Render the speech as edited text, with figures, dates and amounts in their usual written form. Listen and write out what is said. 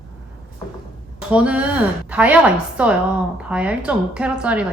저는 다이아가 있어요. 다이아 1.5캐럿짜리가.